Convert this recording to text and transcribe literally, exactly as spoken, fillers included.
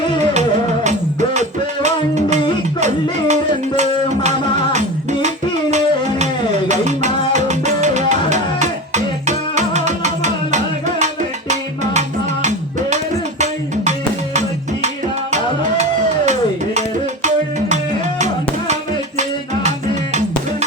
கொத்து வண்டி கொள்ளிருந்து மாமா நீட்டினேனே கை மாறுந்தே. வெட்டி மாமா பேரு செஞ்சு வச்சிடாமா. பேருக்குள்ளே ஒன்ன வச்சு நானே.